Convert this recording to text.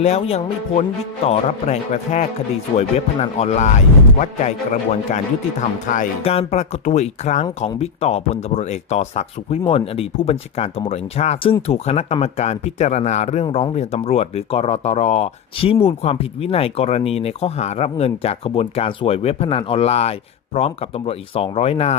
แล้วยังไม่พ้นบิ๊กต่อรับแรงกระแทกคดีส่วยเว็บพนันออนไลน์ วัดใจกระบวนการยุติธรรมไทย การปรากฏตัวอีกครั้งของบิ๊กต่อพลตำรวจเอกต่อศักดิ์สุขวิมลอดีตผู้บัญชาการตำรวจแห่งชาติ ซึ่งถูกคณะกรรมการพิจารณาเรื่องร้องเรียนตำรวจหรือกรตรชี้มูลความผิดวินัยกรณีในข้อหารับเงินจากขบวนการส่วยเว็บพนันออนไลน์ พร้อมกับตำรวจอีก 200 นาย